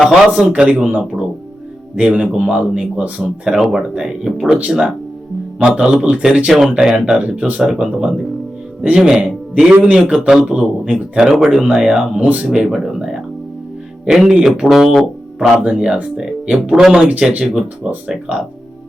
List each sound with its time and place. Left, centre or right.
0.0 s speech: centre
2.0 s a man's voice: centre
12.5 s speech: centre
15.4 s speech: centre